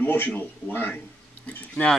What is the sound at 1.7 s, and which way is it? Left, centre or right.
Speech, centre.